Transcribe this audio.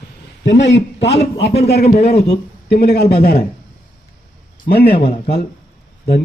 त्यांना काल आपण कार्यक्रम ठेवणार होतो, ते म्हणजे काल बाजार आहे, मान्य आहे आम्हाला काल.